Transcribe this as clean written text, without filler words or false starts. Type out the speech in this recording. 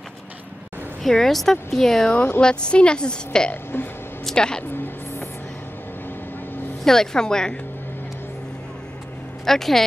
Here is the view. Let's see Ness's fit. Go ahead. No, like from where? Okay.